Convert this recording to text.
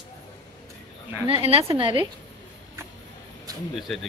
என்ன சொன்னாரு?